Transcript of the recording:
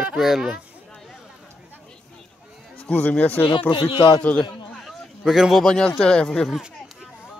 Per quello. Scusami se ne ho approfittato. Perché non volevo bagnare il telefono, capito?